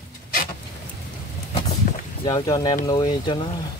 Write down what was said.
Giao cho anh em nuôi cho nó.